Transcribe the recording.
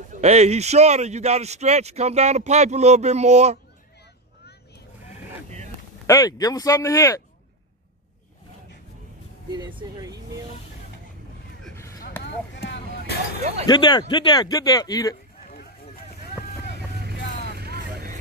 Hey, he's shorter. You got to stretch. Come down the pipe a little bit more. Hey, give him something to hit. Did they send her email? Get there, get there, get there. Eat it.